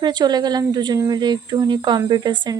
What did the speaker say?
চলে গেলাম দুজন মিলে একটুখানি কম্পিউটার সেন্টার।